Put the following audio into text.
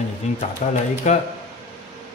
已经找到了一个。